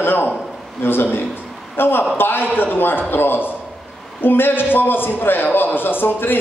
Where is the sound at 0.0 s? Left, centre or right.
Left.